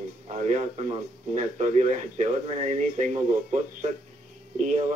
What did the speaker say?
Ali ja sam, ne, to je bilo jače od mene i nisam ih mogao poslušat. I